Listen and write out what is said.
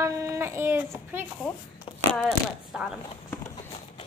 One is pretty cool, so let's start unboxing.